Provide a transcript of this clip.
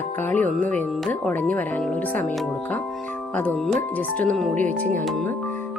തക്കാളി ഒന്ന് വെന്ത് ഉടഞ്ഞു വരാനുള്ളൊരു സമയം കൊടുക്കാം. അപ്പോൾ അതൊന്ന് ജസ്റ്റ് ഒന്ന് മൂടി വെച്ച് ഞാനൊന്ന്